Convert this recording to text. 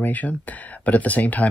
But at the same time,